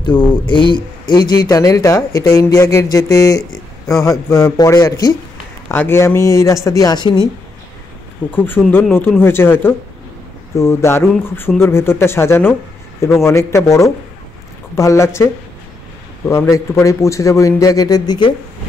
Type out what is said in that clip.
তো এই যে টানেলটা, এটা ইন্ডিয়া গেট যেতে পড়ে আর কি। আগে আমি এই রাস্তা দিয়ে আসিনি। খুব সুন্দর, নতুন হয়েছে হয়তো। তো দারুণ, খুব সুন্দর ভেতরটা সাজানো এবং অনেকটা বড়, খুব ভালো লাগছে। তো আমরা একটু পরেই পৌঁছে যাব ইন্ডিয়া গেটের দিকে।